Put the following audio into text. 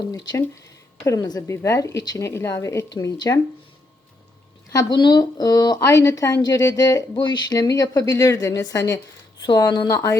Onun için kırmızı biber içine ilave etmeyeceğim. Ha, bunu aynı tencerede bu işlemi yapabilirdiniz. Hani soğanını ayrı.